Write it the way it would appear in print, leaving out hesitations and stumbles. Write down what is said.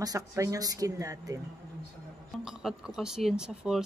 Masaktan yung skin natin. Ang ka-cut ko kasi yan sa false.